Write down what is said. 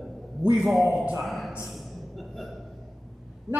We've all done it.